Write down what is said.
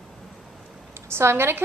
So I'm going to